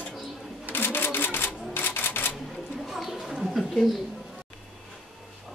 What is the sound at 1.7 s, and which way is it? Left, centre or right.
Typewriter, left.